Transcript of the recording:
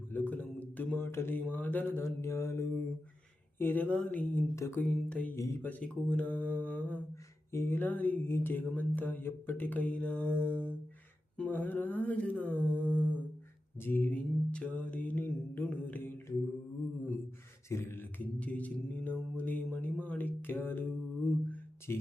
పలుకుల ముద్దు మాటలే మాదన ధాన్యాలు. ఎదగాలి ఇంతకు ఇంత ఈ పసికూన, ఏలాలి ఈ జగమంతా ఎప్పటికైనా. మహారాజులా జీవించాలి నిండు నూరేళ్ళు, సిరులకించే చిన్ని నవ్వులే మణిమాణిక్యాలు.